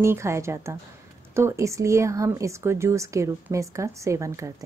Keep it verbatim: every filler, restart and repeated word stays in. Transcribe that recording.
नहीं खाया जाता, तो इसलिए हम इसको जूस के रूप में इसका सेवन करते हैं।